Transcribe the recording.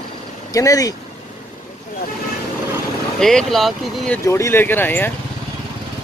कितने दी? 1 लाख की जी ये जोड़ी लेकर आए हैं।